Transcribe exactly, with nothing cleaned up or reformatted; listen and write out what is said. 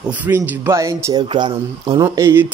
Ofiri injury baa nkyɛn koraa no, ɔno ɛyɛ.